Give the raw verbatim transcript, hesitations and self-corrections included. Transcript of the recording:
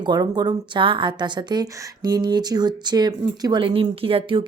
গরম গরম চা আর তার সাথে নিয়ে নিয়েছি হচ্ছে কি বলে নিমকি জাতীয়।